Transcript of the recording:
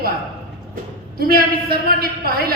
तुम्ही आम्ही सर्वांनी पाहिलं.